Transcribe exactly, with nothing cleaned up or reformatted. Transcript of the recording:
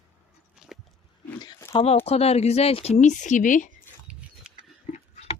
Hava o kadar güzel ki mis gibi.